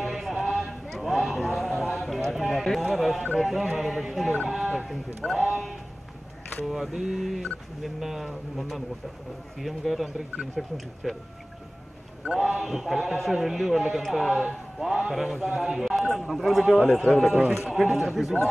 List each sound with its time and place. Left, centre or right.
0.0 s a sound: centre
1.7 s clip-clop: centre
2.8 s a man's voice: centre
6.6 s a man's voice: centre
12.3 s a man's voice: centre